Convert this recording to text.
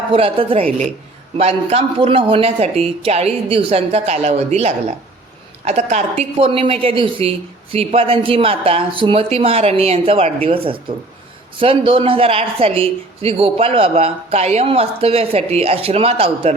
कोल्हापुरातच राहिले. बांधकाम पूर्ण होण्यासाठी 40 दिवसांचा कालावधी लागला. आता कार्तिक पौर्णिमेच्या दिवशी श्रीपादांची माता सुमती महाराणी यांचा वाढदिवस असतो. सन 2008 साली श्री गोपाल बाबा कायम वास्तव्यासाठी आश्रमात अवतरले.